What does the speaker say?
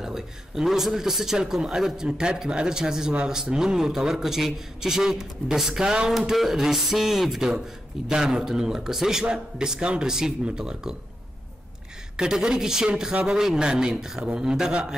وي. نو زه دلته څه چل کوم؟ Other type کې مې other charges واغست، نوم مې ورته ورکړ چې شي discount received، دا مې ورته نوم ورکړ. صحیح شوه؟ Discount received مې ورته ورکړ. Category کې چې انتخابوي؟ نه، نه انتخابوم دغه.